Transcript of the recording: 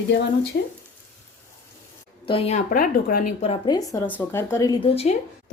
દેવાનું છે. તો અહીંયા આપણા ઢોકળાની ઉપર આપણે સરસ વઘાર કરી લીધો છે.